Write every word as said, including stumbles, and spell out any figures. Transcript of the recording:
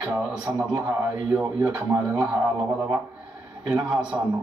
Ka sanadlaha ah iyo iyo ka maalinlaha ah labadaba inahaasaanu.